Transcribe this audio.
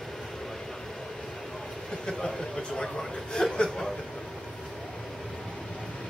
But you like what I did?